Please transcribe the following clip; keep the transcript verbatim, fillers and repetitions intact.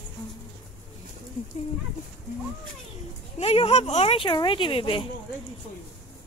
No, you have orange already, baby. No, ready for you.